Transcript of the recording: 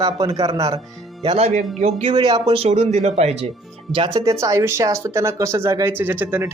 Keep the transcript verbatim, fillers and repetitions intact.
आपण करणार? याला योग्य वेळी आपण सोडून दिलं पाहिजे. ज्याचं त्याचं आयुष्य असतं, त्यांना कसं जगायचं ज्याचं त्यांनी.